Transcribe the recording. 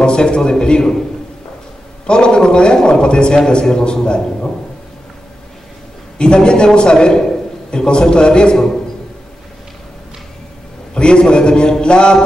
Concepto de peligro. Todo lo que nos rodea con el potencial de hacernos un daño, ¿no? Y también debo saber el concepto de riesgo. Riesgo de determinar la